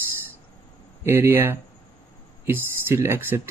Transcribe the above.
Area is still accepted.